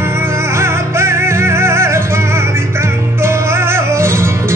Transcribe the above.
Pepa habitando.